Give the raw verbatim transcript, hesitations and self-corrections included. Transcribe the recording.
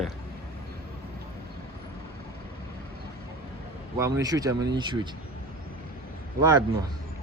Вам не чуть, а мені чуть. Ладно.